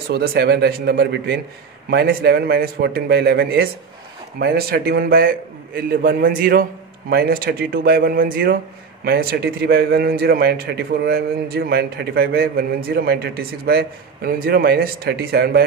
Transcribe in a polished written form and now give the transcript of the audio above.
So the 7 rational number between minus 11 minus 14 by 11 is minus 31 by 110, minus 32 by 110, minus 33 by 110, minus 34 by 110, minus 35 by 110, minus 36 by 110, minus 37 by.